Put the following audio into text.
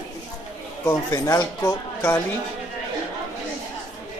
Comfenalco Cali.